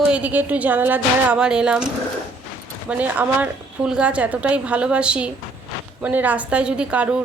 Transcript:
তো এদিকে একটু জানালার ধারে আবার এলাম। মানে আমার ফুল গাছ এতটাই ভালোবাসি, মানে রাস্তায় যদি কারুর।